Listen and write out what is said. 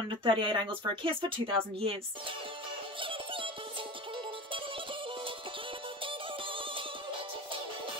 38 Angles for a Kiss for 2,000 years.